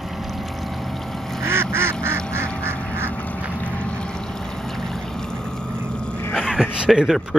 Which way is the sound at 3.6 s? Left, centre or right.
Left.